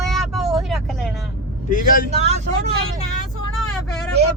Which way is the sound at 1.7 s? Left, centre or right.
Left.